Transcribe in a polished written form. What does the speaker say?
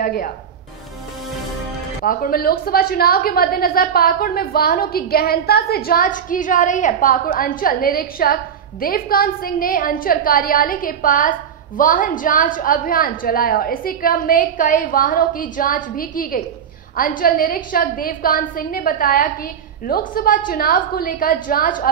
गया। पाकुड़ में लोकसभा चुनाव के मद्देनजर पाकुड़ में वाहनों की गहनता से जांच की जा रही है। पाकुड़ अंचल निरीक्षक देवकांत सिंह ने अंचल कार्यालय के पास वाहन जांच अभियान चलाया और इसी क्रम में कई वाहनों की जांच भी की गई। अंचल निरीक्षक देवकांत सिंह ने बताया कि लोकसभा चुनाव को लेकर जांच।